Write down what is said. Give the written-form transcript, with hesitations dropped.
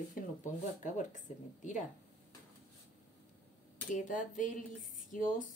Déjenlo pongo acá porque se me tira. Queda delicioso.